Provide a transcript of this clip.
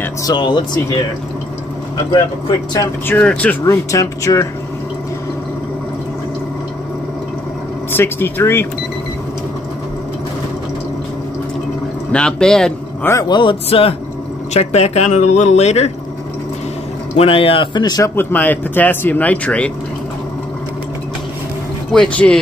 So let's see here. I'll grab a quick temperature. It's just room temperature. 63. Not bad. All right, well, let's check back on it a little later when I finish up with my potassium nitrate, which